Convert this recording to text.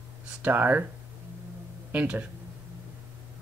star, enter.